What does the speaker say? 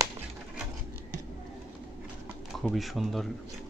খুবই সুন্দর।